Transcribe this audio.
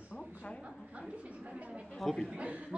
Okay. Hobby.